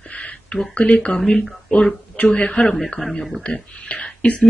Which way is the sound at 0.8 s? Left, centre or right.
Left.